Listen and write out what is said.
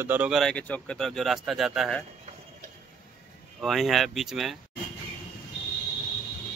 दरोगा राय के चौक की तरफ जो रास्ता जाता है वहीं है बीच में।